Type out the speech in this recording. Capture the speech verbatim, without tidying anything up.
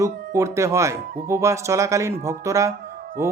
করতে হয়। উপবাস চলাকালীন ভক্তরা।